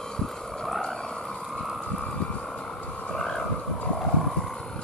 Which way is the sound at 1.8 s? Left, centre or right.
Centre.